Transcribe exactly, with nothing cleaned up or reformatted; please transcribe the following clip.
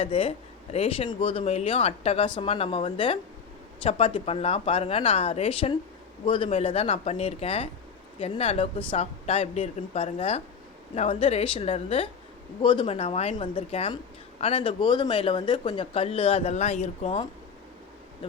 அது ரேஷன் கோதுமையிலையும் அட்டகாசமாக நம்ம வந்து சப்பாத்தி பண்ணலாம். பாருங்கள், நான் ரேஷன் கோதுமையில் தான் நான் பண்ணியிருக்கேன். என்ன அளவுக்கு சாஃப்டாக எப்படி இருக்குன்னு பாருங்கள். நான் வந்து ரேஷன்லேருந்து கோதுமை நான் வாங்கின்னு வந்திருக்கேன். ஆனால் இந்த கோதுமையில் வந்து கொஞ்சம் கல் அதெல்லாம் இருக்கும்.